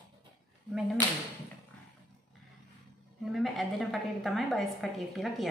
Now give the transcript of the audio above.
මෙන්න මේ විදිහට. මෙන්න මෙම ඇදෙන පටියට තමයි බයස් පටිය කියලා කියන්නේ.